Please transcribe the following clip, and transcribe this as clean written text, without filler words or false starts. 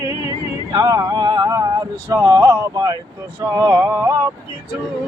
আর সবাই তো সব কিছু।